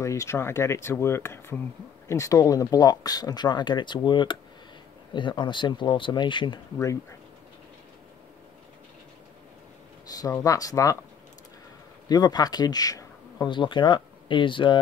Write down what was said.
Is trying to get it to work from installing the blocks and trying to get it to work on a simple automation route. So that's that. The other package I was looking at is